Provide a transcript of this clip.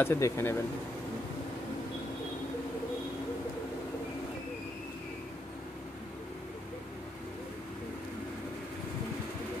আছে, দেখে নেবেন।